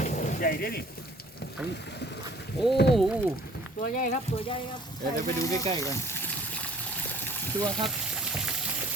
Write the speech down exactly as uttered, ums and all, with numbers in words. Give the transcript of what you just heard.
ใหญ่ด้วยนี่ โอ้โห ตัวใหญ่ครับตัวใหญ่ครับ เดี๋ยวเราไปดูใกล้ๆกัน ตัวครับ